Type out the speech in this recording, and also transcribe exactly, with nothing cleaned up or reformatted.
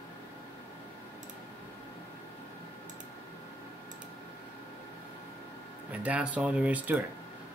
And that's all there is to it.